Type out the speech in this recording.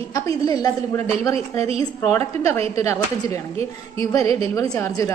അപ്പോൾ ഇതിലെല്ലാത്തിലും കൂടെ ഡെലിവറി, അതായത് ഈ പ്രോഡക്റ്റിന്റെ റേറ്റ് ഒരു 65 രൂപയാണെങ്കിൽ ഇവർ ഡെലിവറി ചാർജ് ഒരു